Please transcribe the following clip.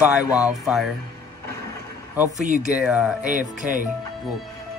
Bye, Wildfire. Hopefully you get AFK. Well,